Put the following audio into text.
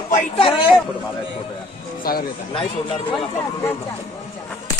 सागर. नाही सोडणार मी त्याला, पकडून घेईन फक्त.